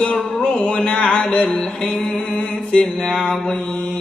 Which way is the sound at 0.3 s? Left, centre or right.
Left.